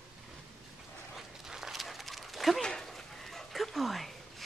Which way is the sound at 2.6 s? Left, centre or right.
Centre.